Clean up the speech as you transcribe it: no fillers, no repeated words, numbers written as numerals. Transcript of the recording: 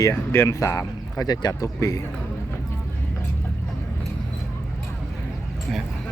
เดือน 3เขาจะจัดทุกปี นะ